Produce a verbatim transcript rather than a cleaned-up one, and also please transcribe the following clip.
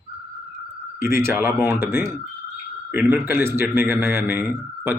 ఇది చాలా బాగుంటుంది. ఎండుమిరపకాయలు చేసిన చట్నీ కన్నా కానీ.